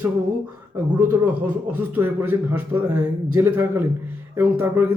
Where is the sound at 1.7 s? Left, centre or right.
Centre.